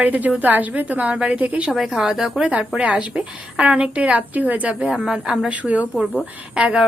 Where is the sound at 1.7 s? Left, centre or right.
Centre.